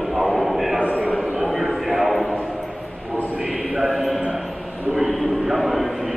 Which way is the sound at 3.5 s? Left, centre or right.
Centre.